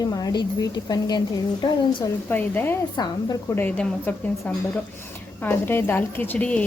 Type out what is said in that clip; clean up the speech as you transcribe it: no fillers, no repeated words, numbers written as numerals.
ಮಾಡಿದ್ವಿ ಟಿಫನ್ಗೆ ಅಂತ ಹೇಳ್ಬಿಟ್ಟು ಅದೊಂದು ಸ್ವಲ್ಪ ಇದೆ. ಸಾಂಬಾರು ಕೂಡ ಇದೆ, ಮೊಸಪ್ಪಿನ ಸಾಂಬಾರು. ಆದರೆ ದಾಲ್ ಕಿಚಡಿ.